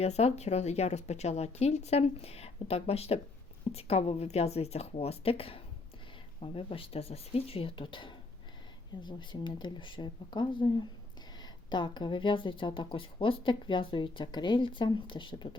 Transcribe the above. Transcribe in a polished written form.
В'язати я розпочала тільце. Отак, бачите, цікаво вив'язується хвостик. А вибачте, засвічує тут. Я зовсім не дивлюсь, що я показую. Так, вив'язується отак ось хвостик, в'язуються крильця. Це ще тут.